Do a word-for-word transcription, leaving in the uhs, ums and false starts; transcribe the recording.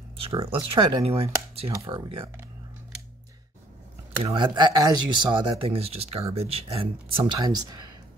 Screw it. Let's try it anyway. See how far we get. You know, as you saw, that thing is just garbage, and sometimes